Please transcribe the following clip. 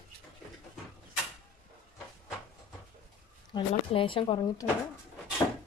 വെള്ളം ലേശം കുറഞ്ഞിട്ടുണ്ട്.